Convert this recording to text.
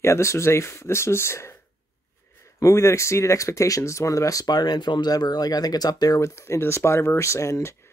Yeah, this was a movie that exceeded expectations. It's one of the best Spider-Man films ever. Like, I think it's up there with Into the Spider-Verse and